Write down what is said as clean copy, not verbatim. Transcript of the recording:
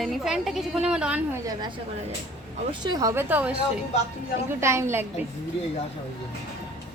ফ্যানটা কিছুক্ষণের মধ্যে অন হয়ে যাবে আশা করা যায়। অবশ্যই হবে তো, অবশ্যই একটু টাইম লাগবে। ঘুরে আসা হয়ে যাবে।